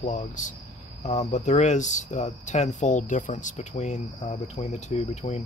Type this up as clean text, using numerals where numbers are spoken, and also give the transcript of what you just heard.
Plugs. But there is a tenfold difference between the two, between